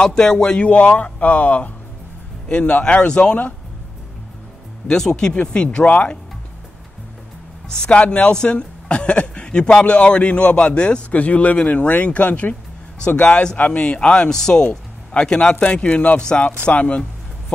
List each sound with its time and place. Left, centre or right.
0.0 s speech: centre
0.7 s speech: left
2.4 s speech: centre
4.8 s speech: centre
7.7 s speech: centre